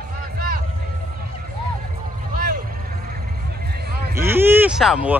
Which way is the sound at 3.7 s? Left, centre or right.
Right.